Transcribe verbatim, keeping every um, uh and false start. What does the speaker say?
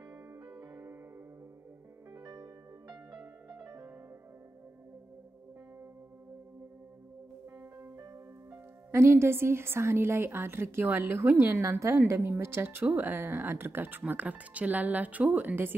እኔ እንደዚህ ሳህኒ ላይ አድርጌዋለሁኝ። እናንተ እንደሚመቻችሁ አድርጋችሁ ማቅረብ ትችላላችሁ። እንደዚህ።